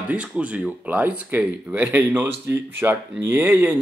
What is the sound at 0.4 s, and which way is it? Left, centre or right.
Speech, centre.